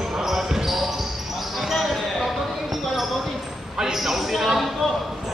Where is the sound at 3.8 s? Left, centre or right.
Centre.